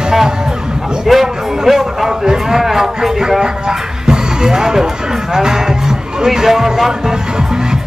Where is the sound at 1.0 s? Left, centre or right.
Centre.